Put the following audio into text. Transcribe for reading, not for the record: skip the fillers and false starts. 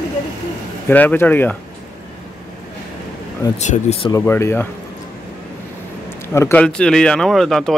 किराए पे चढ़ गया। अच्छा जी चलो बढ़िया। और कल चली जाना वो दांतों।